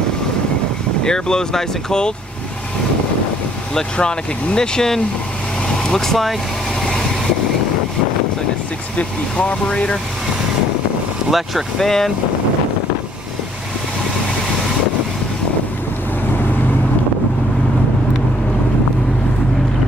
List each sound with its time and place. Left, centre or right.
1.0 s speech: centre
3.7 s speech: centre
6.8 s vehicle: centre
8.9 s speech: left
11.2 s speech: centre